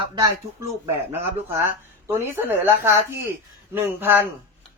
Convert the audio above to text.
ได้ทุกรูปแบบนะครับ ลูกค้า ตัวนี้เสนอราคาที่ 1,000